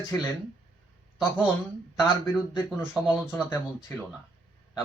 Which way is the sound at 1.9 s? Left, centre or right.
Centre.